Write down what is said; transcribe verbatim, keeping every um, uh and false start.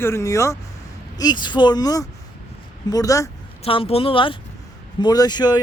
Görünüyor. X formlu burada tamponu var. Burada şöyle.